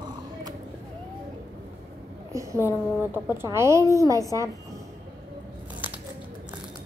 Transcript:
मेरे मुंह में तो कुछ आया ही नहीं भाई साहब।